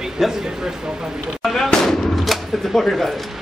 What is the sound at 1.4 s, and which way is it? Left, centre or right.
Fireworks, centre.